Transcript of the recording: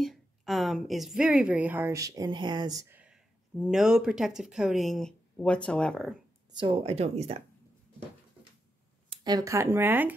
is very, very harsh and has no protective coating whatsoever. So I don't use that. I have a cotton rag.